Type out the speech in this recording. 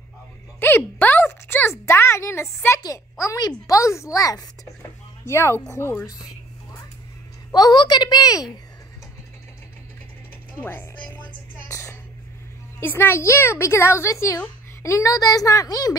They both just died in a second when we both left. Yeah, of course. Well, who could it be? Wait. It's not you because I was with you. And you know that it's not me.